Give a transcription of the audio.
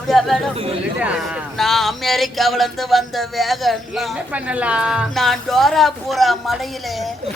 Madam, நான் அமெரிக்காவில இருந்து வந்த வேகம். என்ன பண்ணலாம்? நான் டோரா பூரா மலையில.